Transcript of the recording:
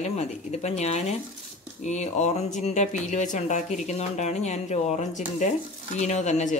മതി. ഇതിപ്പം ഞാൻ ഈ ഓറഞ്ചിന്റെ പീല് വെച്ചുണ്ടാക്കിയിരിക്കുന്നതുകൊണ്ടാണ് ഞാനൊരു ഓറഞ്ചിന്റെ ഈനോ തന്നെ ചേർത്തത്.